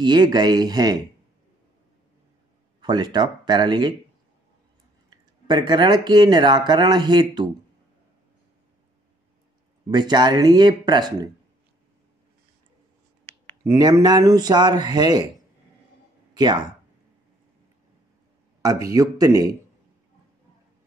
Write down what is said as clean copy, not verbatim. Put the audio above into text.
किए गए हैं। Full stop. Para लेंगे। प्रकरण के निराकरण हेतु विचारणीय प्रश्न निम्नानुसार है। क्या अभियुक्त ने।